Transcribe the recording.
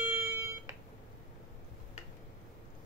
(no speech)